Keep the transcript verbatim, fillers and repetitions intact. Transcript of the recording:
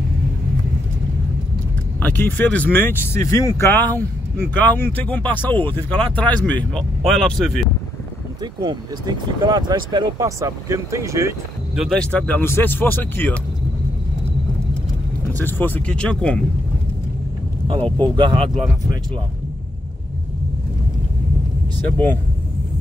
Aqui, infelizmente, se vir um carro, um carro não tem como passar o outro. Ele fica lá atrás mesmo. Olha lá pra você ver. Não tem como. Eles têm que ficar lá atrás e esperar eu passar, porque não tem jeito de eu dar estrada dela. Não sei se fosse aqui, ó. Não sei se fosse aqui, tinha como. Olha lá o povo agarrado lá na frente lá. Isso é bom.